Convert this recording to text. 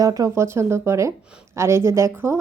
দেওয়াটাও পছন্দ করে। আর এই যে দেখো।